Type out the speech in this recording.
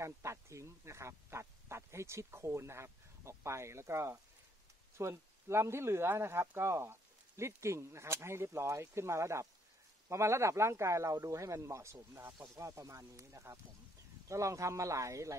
การตัดทิ้งนะครับ ตัดให้ชิดโคนนะครับออกไปแล้วก็ ส่วนลำที่เหลือนะครับ ก็ริดกิ่งนะครับ ให้เรียบร้อยขึ้นมาระดับ ประมาณระดับร่างกายเราดูให้มันเหมาะสมนะครับผมก็ประมาณนี้นะครับ ผมก็ลองทำมาหลายหลาย